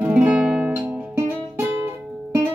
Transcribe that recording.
(no speech)